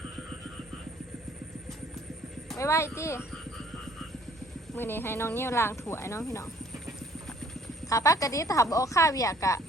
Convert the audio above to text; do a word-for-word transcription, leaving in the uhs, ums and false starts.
ไว้ไว้ติ มื้อนี้ให้น้องนิ้วล้างถ้วยเนาะพี่น้อง ถ้าปกติถ้าบ่ค่าเวียกอะ